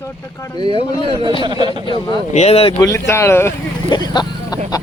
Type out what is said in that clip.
ఏంది గుళ్ళిచ్చాడు.